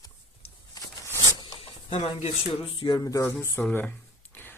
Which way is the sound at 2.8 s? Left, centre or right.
Left.